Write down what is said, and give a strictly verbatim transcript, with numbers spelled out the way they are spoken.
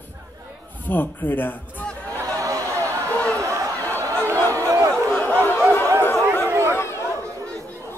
Fuck that.